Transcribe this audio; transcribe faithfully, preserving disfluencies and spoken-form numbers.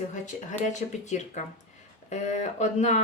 Гаряча п'ятірка. Одна.